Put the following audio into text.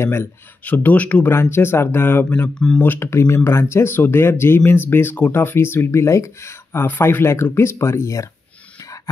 So those two branches are the most premium branches. So their JEE Mains based quota fees will be like 5 lakh rupees per year.